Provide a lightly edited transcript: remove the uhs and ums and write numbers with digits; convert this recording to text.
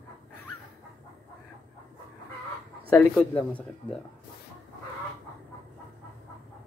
Sa likod lang masakit daw.